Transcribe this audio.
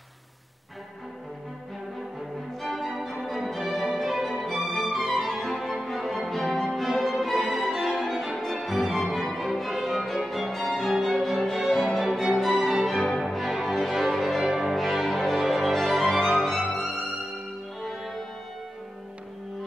(no speech)